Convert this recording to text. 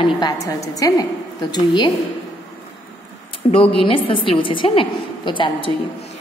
પાછળ છે ને? તો જોઈએ, ડોગીને સસલું છે ને? તો ચાલો જોઈએ.